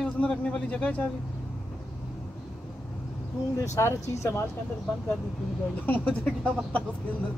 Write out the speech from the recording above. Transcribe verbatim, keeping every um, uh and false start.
उसमें रखने वाली जगह है चाबी। तूने सारी चीज संभाल के अंदर बंद कर दी तूने गाड़ी। मुझे क्या पता उसके अंदर।